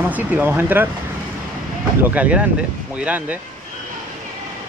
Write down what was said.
City, vamos a entrar. Local grande, muy grande.